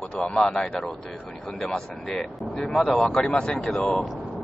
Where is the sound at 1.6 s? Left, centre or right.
Centre.